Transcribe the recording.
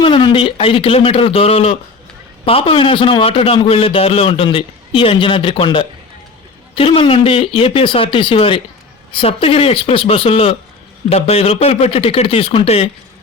తిరుమల నుండి 5 కిలోమీటర్ల దూరంలో పాప వినాశనం వాటర్ డ్యామ్కు వెళ్లే దారిలో ఉంటుంది ఈ అంజనాద్రి కొండ. తిరుమల నుండి ఏపీఎస్ఆర్టీసీ వారి సప్తగిరి ఎక్స్ప్రెస్ బస్సుల్లో 75 రూపాయలు పెట్టి టికెట్ తీసుకుంటే